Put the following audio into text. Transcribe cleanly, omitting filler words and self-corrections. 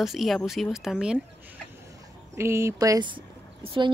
Y abusivos también. Y pues sueño.